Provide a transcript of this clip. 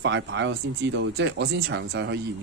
塊牌，我先知道，即係我先詳細去研。